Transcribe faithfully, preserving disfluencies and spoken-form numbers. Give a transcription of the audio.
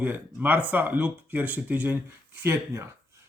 Marca lub pierwszy tydzień kwietnia.